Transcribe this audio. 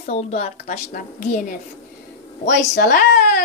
Oldu arkadaşlar. DNF. Vay salam.